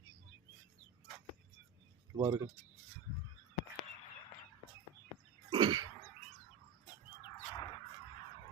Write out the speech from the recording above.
பாருங்க.